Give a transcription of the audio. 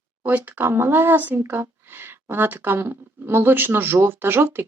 Ось така малесенька, вона така молочно-жовта, жовтий.